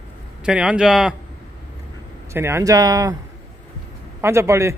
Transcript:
제니 앉아. 제니 앉아. 앉아 빨리.